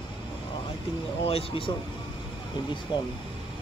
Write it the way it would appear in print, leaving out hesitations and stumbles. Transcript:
I think all SB soap in this form.